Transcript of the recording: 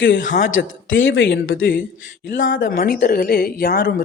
ஹாஜத் தேவை என்பது இல்லாத மனிதர்களே யாரும்.